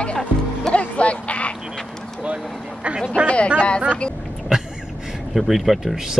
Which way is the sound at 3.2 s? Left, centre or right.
Left.